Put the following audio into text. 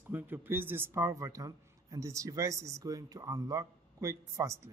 Going to press this power button and this device is going to unlock quite fastly.